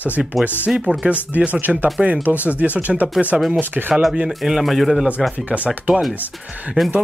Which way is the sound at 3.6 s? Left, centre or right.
Right.